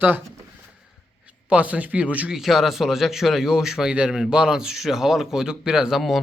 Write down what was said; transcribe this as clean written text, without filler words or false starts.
Da basınç 1,5-2 arası olacak. Şöyle yoğuşma giderimiz bağlantısı şuraya havalı koyduk. Birazdan.